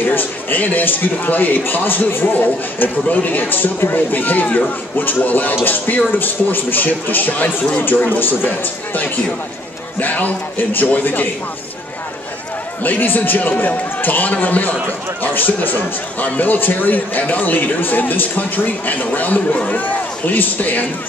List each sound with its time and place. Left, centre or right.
0.1 s a man's voice: left
12.8 s a man's voice: left